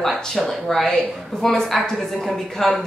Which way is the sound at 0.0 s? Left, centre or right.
Centre.